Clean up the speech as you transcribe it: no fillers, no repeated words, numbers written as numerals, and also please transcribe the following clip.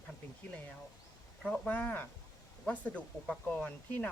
พันปีที่แล้ว เพราะว่า วัสดุอุปกรณ์ที่นำ